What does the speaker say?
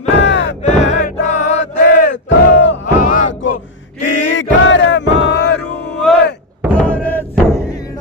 मैं बेटा थे तो आको की कर मारू।